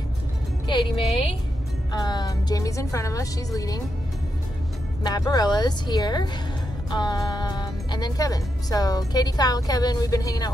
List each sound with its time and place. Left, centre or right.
0.7 s speech: centre
5.0 s speech: centre